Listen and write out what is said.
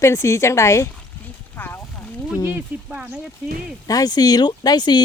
เป็นสีจังได สีขาวค่ะ โอ้20 บาทนะ FC ได้สี่ลูกได้สี่